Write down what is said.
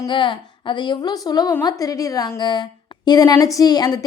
அதை எவ்வளோ சுலபமாக திருடிடுறாங்க. இதை நினச்சி அந்த.